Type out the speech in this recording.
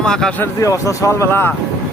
আকাশের যে অবস্থা সকালবেলা।